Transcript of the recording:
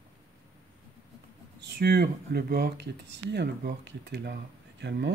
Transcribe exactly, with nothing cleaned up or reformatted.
Sur le bord qui est ici, hein, le bord qui était là également.